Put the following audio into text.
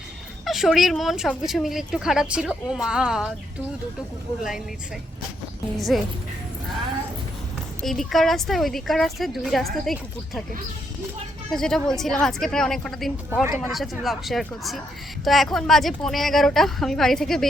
আর শরীর মন সব কিছু মিলে একটু খারাপ ছিল। ও মা, দুটো কুকুর লাইন দিচ্ছে। এই যে এই দিককার রাস্তায় ওই দিককার রাস্তায় দুই রাস্তাতেই কুকুর থাকে। তো যেটা বলছিলাম, আজকে প্রায় অনেক কটা দিন পর তোমাদের সাথে ব্লগ শেয়ার করছি। তো এখন বাজে 10:45, আমি বাড়ি থেকে।